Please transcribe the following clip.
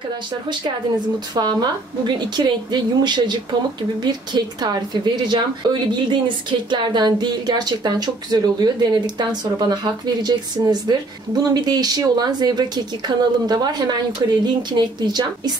Arkadaşlar hoş geldiniz mutfağıma. Bugün iki renkli yumuşacık pamuk gibi bir kek tarifi vereceğim. Öyle bildiğiniz keklerden değil, gerçekten çok güzel oluyor. Denedikten sonra bana hak vereceksinizdir. Bunun bir değişiği olan zebra keki kanalımda var. Hemen yukarıya linkini ekleyeceğim.